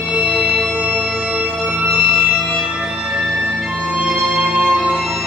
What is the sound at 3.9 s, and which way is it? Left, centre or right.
Music, centre.